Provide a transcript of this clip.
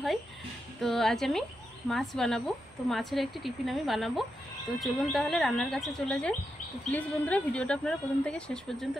হয়। তো আজ আমি মাছ বানাবো, তো মাছের একটি টিফিন আমি বানাবো। তো চলুন তাহলে রান্নার কাছে চলে যাই। তো প্লিজ বন্ধুরা, ভিডিওটা আপনারা প্রথম থেকে শেষ পর্যন্ত।